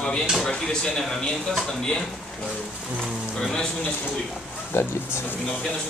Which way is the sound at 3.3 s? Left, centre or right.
Centre.